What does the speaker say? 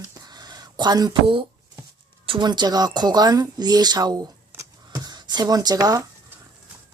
관포, 두 번째가 거관 위에샤오, 세 번째가